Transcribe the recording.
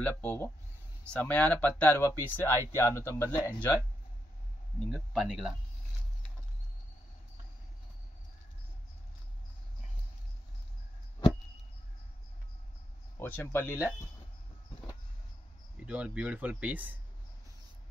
போவோம். செம்மையான 10,000 ரூபா பீஸ் 1650 என்ஜாய் நீங்கள் பண்ணிக்கலாம். போச்சம்பள்ளியில் இது ஒரு பியூட்டிஃபுல் பீஸ்.